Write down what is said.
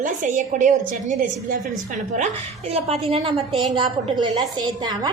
செய்யக்கூடிய ஒரு சட்னி ரெசிபி தான் ஃப்ரெண்ட்ஸ் பண்ண போகிறோம். இதில் பார்த்தீங்கன்னா நம்ம தேங்காய் பொட்டுக்கள் எல்லாம் சேர்த்தாம.